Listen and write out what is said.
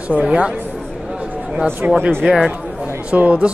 So yeah, that's what you get. So this